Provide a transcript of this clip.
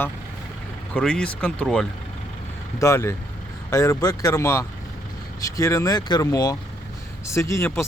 Круїз контроль. Далі. Airbag керма, шкіряне кермо, сидіння.